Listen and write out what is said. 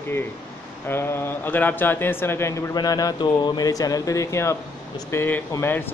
अगर आप चाहते हैं इस तरह का इंक्यूबेटर बनाना तो मेरे चैनल पे देखें आप, उस पर उमैर।